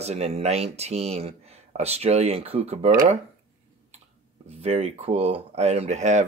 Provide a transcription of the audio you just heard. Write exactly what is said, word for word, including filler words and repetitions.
nineteen Australian Kookaburra. Very cool item to have.